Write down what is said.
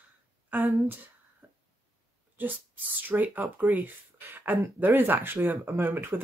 And just straight up grief. And there is actually a moment with